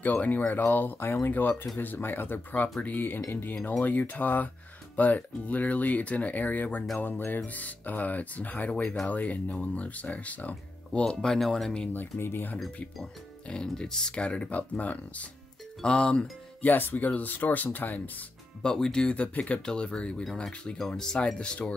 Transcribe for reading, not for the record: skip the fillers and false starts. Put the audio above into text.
Go anywhere at all. I only go up to visit my other property in Indianola, Utah, but literally it's in an area where no one lives. It's in Hideaway Valley and no one lives there, so. Well, by no one I mean like maybe 100 people, and it's scattered about the mountains. Yes, we go to the store sometimes, but we do the pickup delivery. We don't actually go inside the store.